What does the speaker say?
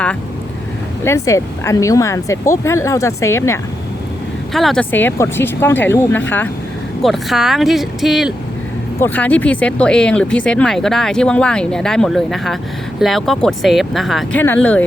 เล่นเสร็จ unmute มันเสร็จปุ๊บถ้าเราจะ save เนี่ย ถ้าเราจะ save กดที่กล้องถ่ายรูปนะคะ กดค้างที่ preset ตัวเองหรือ preset ใหม่ก็ได้ที่ว่างๆอยู่เนี่ยได้หมดเลยนะคะ แล้วก็กด save นะคะ แค่นั้นเลย